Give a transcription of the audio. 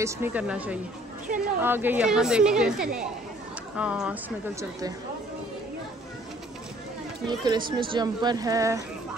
Waste नहीं करना चाहिए। आगे यहाँ देखते हैं। हाँ स्मिगल चलते हैं। ये क्रिसमस जंपर है।